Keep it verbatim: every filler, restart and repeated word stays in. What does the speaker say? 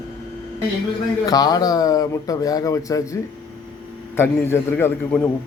காடை முட்டை வேக வச்சாச்சு. தண்ணி சேர்த்துருக்கு. அதுக்கு கொஞ்சம் உப்பு.